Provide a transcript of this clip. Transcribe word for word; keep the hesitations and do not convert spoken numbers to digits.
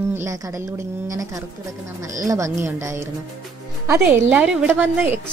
കടലിലൂടെ ഇങ്ങനെ കറുത്ത് കിടക്കുന്ന നല്ല ഭംഗിയുണ്ടായിരുന്നു. അതെ, എല്ലാവരും ഇവിടെ വന്ന്.